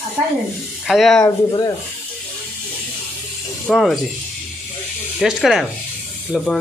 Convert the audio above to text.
ଖାଇବା ଆଉ ଟିକେ ପରେ। କ'ଣ ହେଉଛି? ଟେଷ୍ଟ କରାହେବ। ଲୋକ।